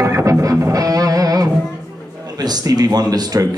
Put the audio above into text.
A little bit of Stevie Wonder stroke.